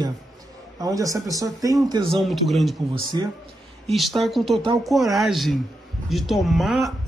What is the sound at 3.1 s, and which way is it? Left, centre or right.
Speech, centre.